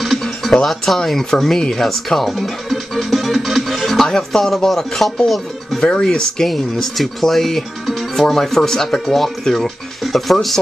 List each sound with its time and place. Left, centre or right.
0.7 s speech: centre
5.8 s speech: centre
6.4 s speech: centre